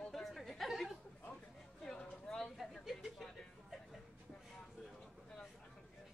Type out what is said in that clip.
So we're all in different squadrons, like.